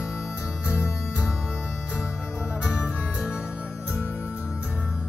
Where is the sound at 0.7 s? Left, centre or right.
Left.